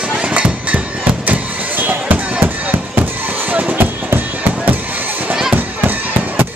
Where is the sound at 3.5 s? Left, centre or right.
Right.